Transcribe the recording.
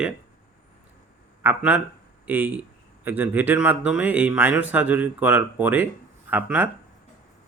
আপনার এই একজন ভেটের মাধ্যমে এই মাইনর সার্জারি করার পরে আপনার।